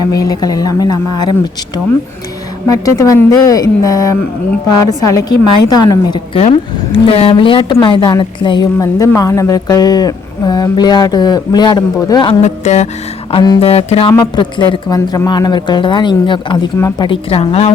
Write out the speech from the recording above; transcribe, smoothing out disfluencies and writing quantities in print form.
வேலைகள் எல்லாமே நாம் ஆரம்பிச்சிட்டோம். மற்றது வந்து இந்த பாடசாலைக்கு மைதானம் இருக்குது. இந்த விளையாட்டு மைதானத்துலேயும் வந்து மாணவர்கள் விளையாடும்போது அங்கத்த அந்த கிராமப்புறத்தில் இருக்க வந்துற மாணவர்கள் தான் இங்கே அதிகமாக படிக்கிறாங்க.